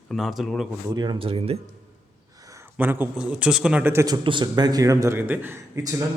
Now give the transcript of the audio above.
నార్త్లో కూడా ఒక డోర్ ఇవ్వడం జరిగింది. మనకు చూసుకున్నట్టయితే చుట్టూ సెట్ బ్యాక్ చేయడం జరిగింది. ఈ చిల్డ్రన్.